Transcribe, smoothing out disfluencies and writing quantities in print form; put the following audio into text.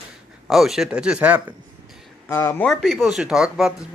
Oh shit, that just happened. More people should talk about this.